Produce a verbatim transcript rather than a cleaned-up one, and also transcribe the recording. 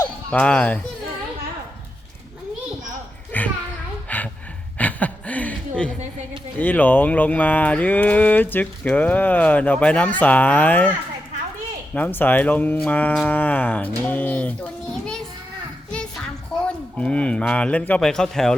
ไป มันนี่ขึ้นมาไหม อีหลงลงมายืดจึกเกินต่อไปน้ำสาย น้ำใสลงมา นี่ ตัวนี้เล่นเล่นสามคน อืม มาเล่นเข้าไปเข้าแถว。